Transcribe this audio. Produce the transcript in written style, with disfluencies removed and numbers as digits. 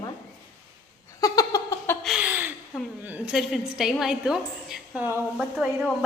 ಸರಿ friends, time ಆಯಿತು, 9:05.